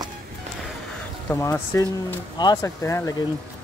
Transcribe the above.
तमासिन आ सकते हैं लेकिन।